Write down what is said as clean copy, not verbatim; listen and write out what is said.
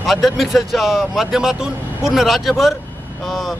आध्यात्मिक सेलच्या माध्यमातून पूर्ण राज्यभर.